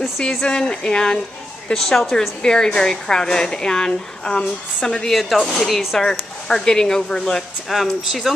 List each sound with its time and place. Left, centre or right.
0.3 s a woman's voice: centre
5.9 s a woman's voice: centre
7.7 s speech: centre